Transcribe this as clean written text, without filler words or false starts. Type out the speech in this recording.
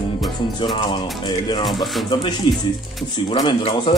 Comunque funzionavano ed erano abbastanza precisi. Sicuramente una cosa.